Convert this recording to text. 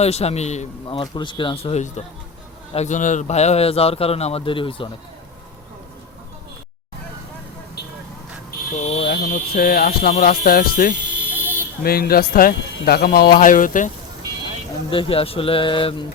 এসে আমি আমার পুলিশ ক্লিয়ারেন্স হয়ে যেত। একজনের ভাইয়া হয়ে যাওয়ার কারণে আমার দেরি হয়েছে অনেক। তো এখন হচ্ছে আসলাম, রাস্তায় আসছি, মেইন রাস্তায়, ঢাকা মাওয়া হাইওয়েতে। দেখি আসলে।